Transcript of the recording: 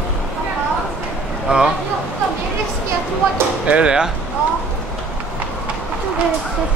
Ja. Det är läskiga tåg. Är det det? Ja. Jag tror det är.